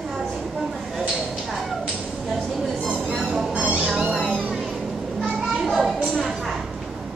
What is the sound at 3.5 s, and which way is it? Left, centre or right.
Music, right.